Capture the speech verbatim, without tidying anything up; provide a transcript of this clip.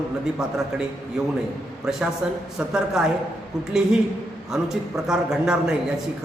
नदीपात्राकडे येऊ नये. प्रशासन सतर्क आहे, कुठलीही अनुचित प्रकार घडणार नाही याची.